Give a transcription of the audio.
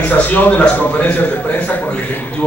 De las conferencias de prensa con el Ejecutivo.